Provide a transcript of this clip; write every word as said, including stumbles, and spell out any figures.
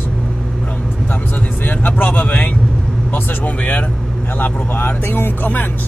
Pronto, estamos a dizer, aprova bem, vocês vão ver, ela a aprovar. Tem um, oh manos,